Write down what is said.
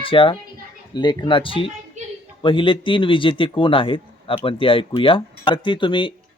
च्या लेखनाची पहिले तीन विजेते कोण आहेत, आपण ते ऐकूया. आरती, तुम्ही.